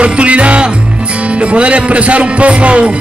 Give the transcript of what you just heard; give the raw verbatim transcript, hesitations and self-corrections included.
Oportunidad de poder expresar un poco.